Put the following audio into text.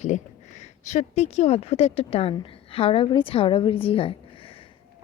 সত্যি কি অদ্ভুত একটা টান, হাওড়া ব্রিজ হাওড়া ব্রিজই হয়।